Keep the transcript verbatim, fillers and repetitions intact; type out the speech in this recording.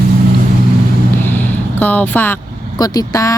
ก็ฝากกดติดตาม